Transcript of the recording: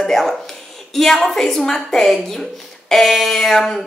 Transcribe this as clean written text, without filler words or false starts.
Dela. E ela fez uma tag.